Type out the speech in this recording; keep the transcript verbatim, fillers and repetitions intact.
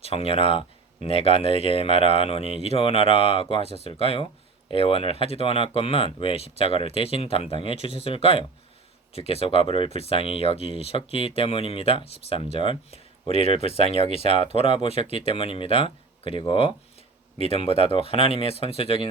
청년아, 내가 너에게 말하노니 일어나라고 하셨을까요? 애원을 하지도 않았건만 왜 십자가를 대신 담당해 주셨을까요? 주께서 과부를 불쌍히 여기셨기 때문입니다. 십삼 절. 우리를 불쌍히 여기사 돌아보셨기 때문입니다. 그리고 믿음보다도 하나님의 선수적인